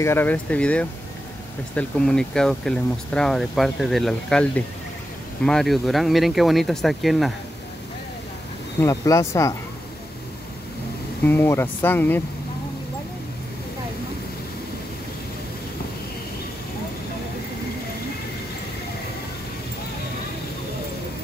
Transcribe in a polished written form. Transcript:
Llegar a ver este video, está el comunicado que les mostraba de parte del alcalde Mario Durán. Miren qué bonito está aquí en la plaza Morazán, miren.